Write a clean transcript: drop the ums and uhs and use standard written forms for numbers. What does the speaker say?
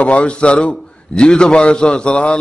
భావిస్తారు. జీవిత భాగస్వామి సలహాలు.